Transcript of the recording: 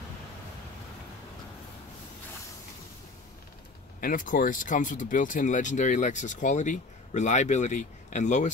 And of course, comes with the built-in legendary Lexus quality, reliability, and lowest